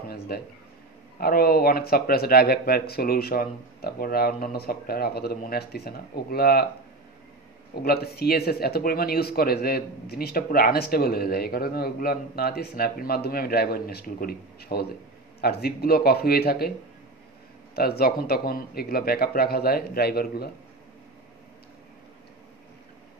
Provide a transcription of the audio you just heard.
দেয়। আরও অনেক সফটওয়্যার আছে, drive pack solution, তারপর অন্যান্য সফটওয়্যার আপাতত মনে আসতেছে না। ওগুলাতে সিএসএস এত পরিমাণ ইউজ করে যে জিনিসটা পুরো আনস্টেবল হয়ে যায়। এই কারণে ওগুলো না দিয়ে স্ন্যাপির মাধ্যমে আমি ড্রাইভার ইনস্টল করি সহজে। আর জিপগুলো কপি হয়ে থাকে, তা যখন তখন এগুলো ব্যাকআপ রাখা যায় ড্রাইভারগুলো।